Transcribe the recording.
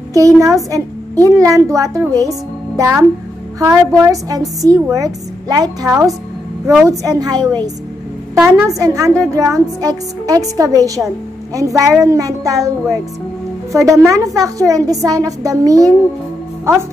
Canals and inland waterways, dam, harbors and seaworks, lighthouse, roads and highways, tunnels and underground excavation, environmental works. For the manufacture and design of the mean of